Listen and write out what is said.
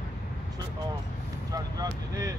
Try to drop your leg.